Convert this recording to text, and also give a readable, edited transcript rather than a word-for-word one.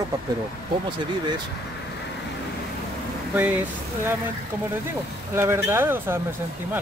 Ropa, pero ¿cómo se vive eso? Pues, como les digo, la verdad, o sea, me sentí mal.